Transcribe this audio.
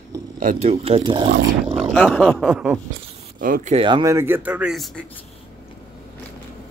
Oh, okay, I'm gonna get the Reese's.